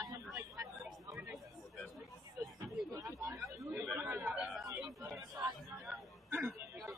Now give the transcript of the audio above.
Four bedroom, 4 bedroom, bath.